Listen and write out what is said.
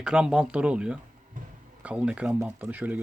Ekran bantları oluyor. Kalın ekran bantları şöyle.